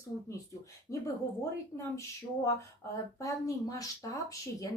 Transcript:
Присутністю, ніби говорить нам, що певний масштаб ще є.